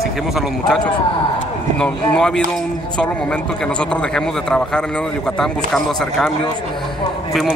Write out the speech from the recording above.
Exigimos a los muchachos. No ha habido un solo momento que nosotros dejemos de trabajar en Leones de Yucatán buscando hacer cambios. Fuimos